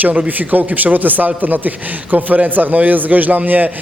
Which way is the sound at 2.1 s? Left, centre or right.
Right.